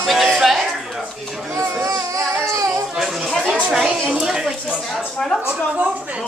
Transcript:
With the thread? Have you tried any of what you said?